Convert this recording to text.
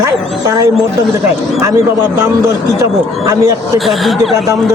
খায়, তারাই মর্দামি দেখায়। আমি বাবা দাম দর কি চাবো? আমি 1 টাকা 2 টাকা দাম দর।